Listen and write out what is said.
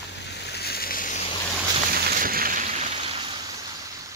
(no speech)